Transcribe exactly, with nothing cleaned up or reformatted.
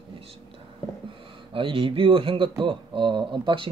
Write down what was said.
되어 있습니다. 아, 이 리뷰 한 것도 어, 언박싱.